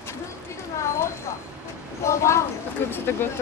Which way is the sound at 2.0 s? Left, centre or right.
Left.